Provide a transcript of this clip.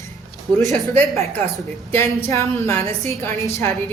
पुरुष असू देत, बायका असू देत, त्यांच्या मानसिक आणि शारीरिक.